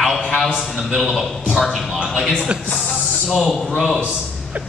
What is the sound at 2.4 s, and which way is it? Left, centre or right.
Speech, right.